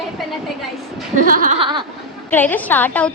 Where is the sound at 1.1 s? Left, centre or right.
Right.